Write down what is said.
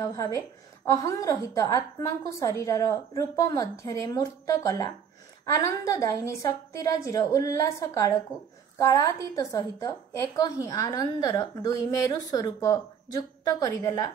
ଭାବେ ଅହଂରହିତ ଆତ୍ମାଙ୍କୁ ଶରୀରର ରୂପ ମଧ୍ୟରେ ମୂର୍ତ୍ତ କଲା। ଆନନ୍ଦଦାୟିନୀ ଶକ୍ତିରାଜିର ଉଲ୍ଲାସ କାଳକୁ କାଳାତୀତ ସହିତ ଏକ ହିଁ ଆନନ୍ଦର ଦୁଇ ମେରୁ ସ୍ୱରୂପ ଯୁକ୍ତ କରିଦେଲା।